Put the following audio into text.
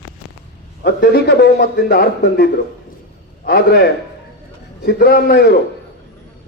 ಅತ್ಯಧಿಕ ಬಹುಮತದಿಂದ ಆರಿಸಿ ತಂದಿದ್ರು. ಆದ್ರೆ ಸಿದ್ದರಾಮಯ್ಯವರು.